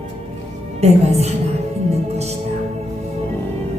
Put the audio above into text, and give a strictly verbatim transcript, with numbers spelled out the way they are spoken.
내가 살아 있는 것이다.